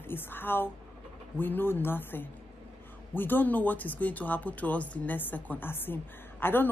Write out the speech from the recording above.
Is how we know nothing. We don't know what is going to happen to us the next second. As in, I don't know.